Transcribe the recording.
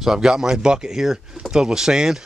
So I've got my bucket here filled with sand.